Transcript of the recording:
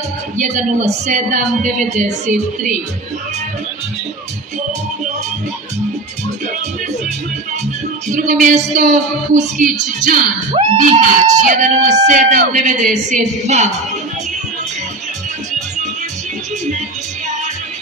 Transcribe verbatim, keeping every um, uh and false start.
jedan nula sedam devedeset tri. Drugo mjesto Huskić Đan, Bihać, jedan nula sedam devedeset dva.